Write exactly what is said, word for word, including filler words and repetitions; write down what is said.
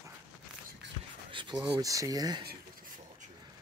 Explore with C A.